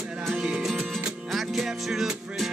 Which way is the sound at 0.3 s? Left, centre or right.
Centre.